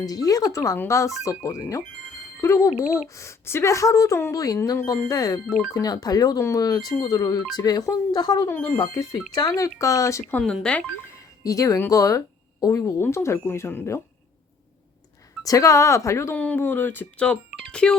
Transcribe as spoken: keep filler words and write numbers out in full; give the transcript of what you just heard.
이해가 좀 안 갔었거든요. 그리고 뭐 집에 하루 정도 있는 건데 뭐 그냥 반려동물 친구들을 집에 혼자 하루 정도는 맡길 수 있지 않을까 싶었는데 이게 웬걸? 어, 이거 엄청 잘 꾸미셨는데요? 제가 반려동물을 직접 키우